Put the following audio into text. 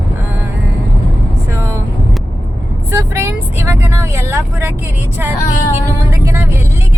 So friends, ಇವಾಗ ನಾವು ಯಲ್ಲಾಪುರಕ್ಕೆ reach ಆದ್ವಿ. ಇನ್ನು ಮುಂದಕ್ಕೆ ನಾವು ಎಲ್ಲಿಗೆ